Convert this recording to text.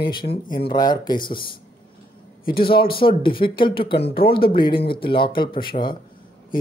In rare cases. It is also difficult to control the bleeding with local pressure.